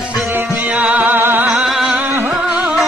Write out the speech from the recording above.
سري ميان.